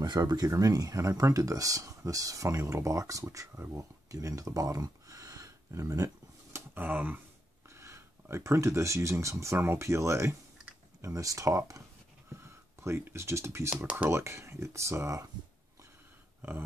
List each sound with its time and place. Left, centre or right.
0.0 s speech: right
3.7 s a sound: right
6.7 s speech: right
7.7 s speech: right
12.8 s speech: right
13.8 s speech: centre
14.1 s speech: right